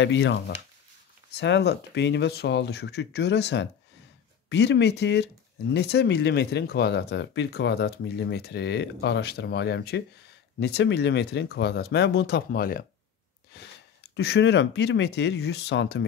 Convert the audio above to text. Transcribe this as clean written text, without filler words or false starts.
Bir anlıq. Sənin beyninə sual düşüb ki, görəsən 1 metr neçə millimetrin kvadratı? 1 kvadrat millimetri araşdırmalıyam ki, neçə millimetrin kvadratı? Mən bunu tapmalıyam. Düşünürəm, 1 metr 100 santimetr.